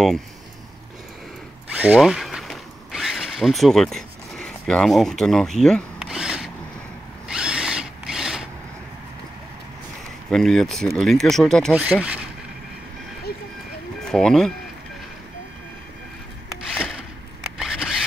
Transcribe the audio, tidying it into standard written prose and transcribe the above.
Vor und zurück. Wir haben auch dann noch hier, wenn wir jetzt die linke Schultertaste vorne.